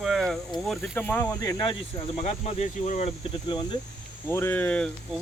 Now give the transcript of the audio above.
ஒவ்வொரு திட்டமாக வந்து என்ஆர்ஜிஸ், அது மகாத்மா தேசிய ஊரக வேலை திட்டத்தில் வந்து ஒவ்வொரு.